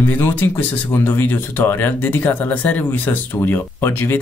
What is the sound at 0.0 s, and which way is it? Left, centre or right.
Speech, left.